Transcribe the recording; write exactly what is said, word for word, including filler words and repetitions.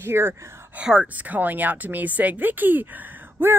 Hear hearts calling out to me saying, Vicki, where